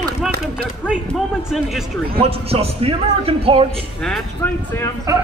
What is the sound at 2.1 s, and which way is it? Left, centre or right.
A man's voice, right.